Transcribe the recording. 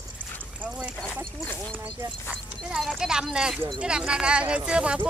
Ở quê cậu có xuống ruộng này chưa? Cái này là cái đầm nè, cái đầm này là ngày xưa mà.